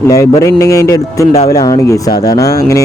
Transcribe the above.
Library ഉണ്ടെങ്കിൽ അതിന്റെ അടുത്ത് ഉണ്ടാവലാണ് ഗൈസ്. സാധാരണ അങ്ങനെ.